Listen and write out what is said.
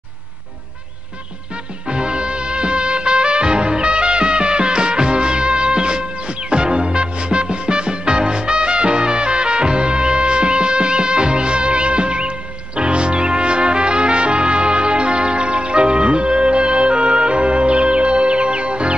(no speech)